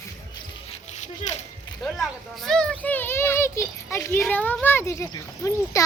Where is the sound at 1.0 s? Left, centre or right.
Left.